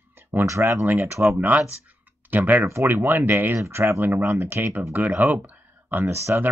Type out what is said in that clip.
when traveling at 12 knots, compared to 41 days of traveling around the Cape of Good Hope on the